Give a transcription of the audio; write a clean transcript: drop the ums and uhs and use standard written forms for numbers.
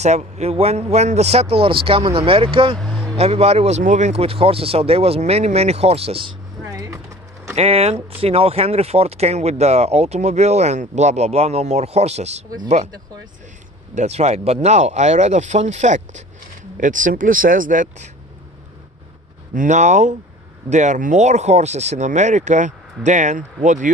When the settlers come in America, everybody was moving with horses, so there was many, many horses. Right. And, you know, Henry Ford came with the automobile and blah, blah, blah, no more horses. We freed the horses. That's right. But now I read a fun fact. It simply says that now there are more horses in America than what